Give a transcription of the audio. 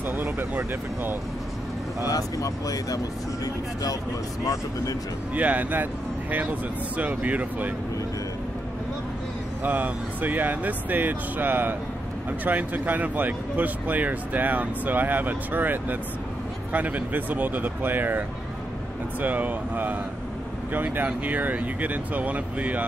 A little bit more difficult. The last game I played that was truly with stealth was Mark of the Ninja. Yeah, and that handles it so beautifully. It really did. So yeah, in this stage, I'm trying to kind of like push players down. So I have a turret that's kind of invisible to the player. And so going down here, you get into one of the